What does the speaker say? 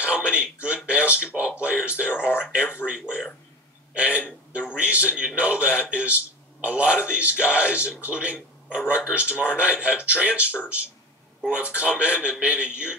How many good basketball players there are everywhere. And the reason you know that is a lot of these guys, including Rutgers tomorrow night, have transfers who have come in and made a huge